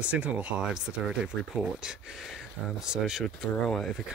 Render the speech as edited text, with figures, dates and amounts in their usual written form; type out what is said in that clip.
Sentinel hives that are at every port. So should Varroa ever